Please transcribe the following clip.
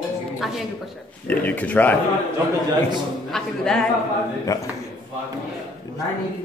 I can't do push-ups. Yeah, you could try. Jumping jacks. I can do that. Yeah.